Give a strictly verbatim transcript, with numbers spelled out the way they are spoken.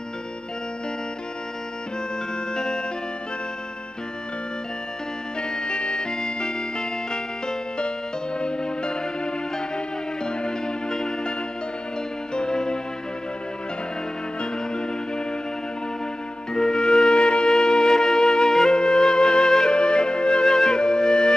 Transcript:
(no speech)